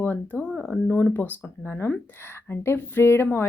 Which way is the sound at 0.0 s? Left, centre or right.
Left.